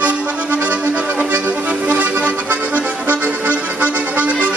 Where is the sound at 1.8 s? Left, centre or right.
Right.